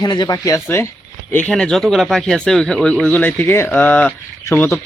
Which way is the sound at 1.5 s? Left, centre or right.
Centre.